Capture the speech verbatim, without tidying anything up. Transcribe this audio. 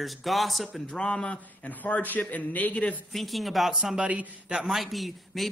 There's gossip and drama and hardship and negative thinking about somebody that might be maybe.